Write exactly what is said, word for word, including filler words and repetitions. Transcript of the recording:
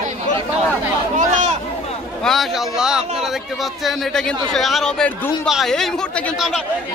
মাশাআল্লাহ, আপনারা দেখতে পাচ্ছেন এটা কিন্তু সেই আরবের দুম্বা। এই মুহূর্তে কিন্তু আমরা।